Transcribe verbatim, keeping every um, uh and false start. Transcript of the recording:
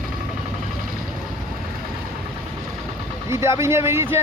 কি দাবি নিয়ে বেরিয়েছেন?